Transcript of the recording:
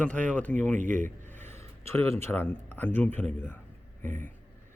타이어 같은 경우는 이게 처리가 좀 잘 안 좋은 편입니다. 예.